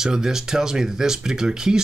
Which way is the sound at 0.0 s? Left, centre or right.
Centre.